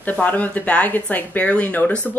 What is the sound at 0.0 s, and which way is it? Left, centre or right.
Speech, left.